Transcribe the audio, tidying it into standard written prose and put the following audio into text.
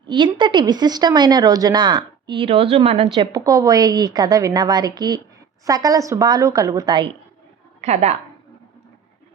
ఇంతటి విశిష్టమైన రోజున ఈరోజు మనం చెప్పుకోబోయే ఈ కథ విన్నవారికి సకల శుభాలు కలుగుతాయి. కథ.